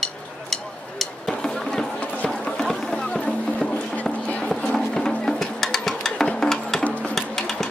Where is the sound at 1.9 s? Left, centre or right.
Centre.